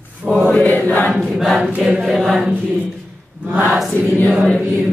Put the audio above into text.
Fobe lanki ban kelkelanki, mati linyore.